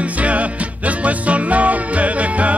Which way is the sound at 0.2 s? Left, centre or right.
Right.